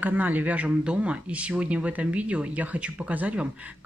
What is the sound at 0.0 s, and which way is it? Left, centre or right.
Speech, centre.